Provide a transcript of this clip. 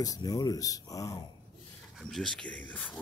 Notice, wow, I'm just getting the fourth.